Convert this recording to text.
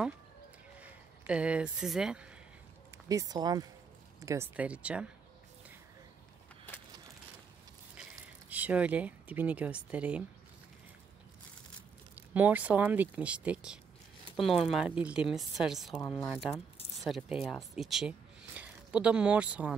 Size bir soğan göstereceğim. Şöyle dibini göstereyim. Mor soğan dikmiştik. Bu normal bildiğimiz sarı soğanlardan. Sarı beyaz içi. Bu da mor soğan.